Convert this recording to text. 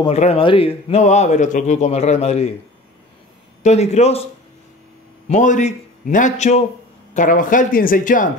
Como el Real Madrid. No va a haber otro club como el Real Madrid. Toni Kroos, Modric, Nacho, Carvajal tienen 6 Champions.